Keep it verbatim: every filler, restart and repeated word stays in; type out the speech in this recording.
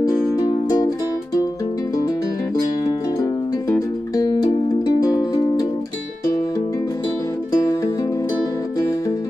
(no speech)